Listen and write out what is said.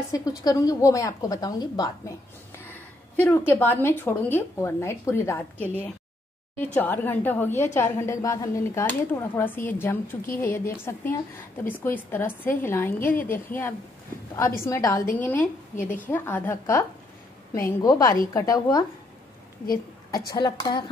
से कुछ करूँगी वो मैं आपको बताऊँगी बाद में। फिर उसके बाद मैं छोड़ूंगी ओवरनाइट पूरी रात के लिए। ये 4 घंटा हो गया। 4 घंटे के बाद हमने निकाल लिया, थोड़ा थोड़ा सा ये जम चुकी है, ये देख सकते हैं। तब इसको इस तरह से हिलाएंगे, ये देखिए अब। तो अब इसमें डाल देंगे मैं, ये देखिए आधा कप मैंगो बारीक कटा हुआ, ये अच्छा लगता है।